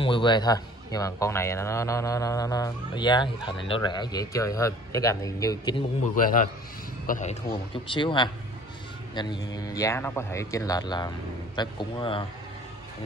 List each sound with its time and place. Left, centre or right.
0.0 s a man's voice: centre
6.1 s a man's voice: left